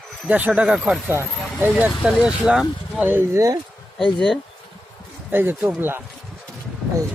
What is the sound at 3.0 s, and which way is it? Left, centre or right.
Speech, right.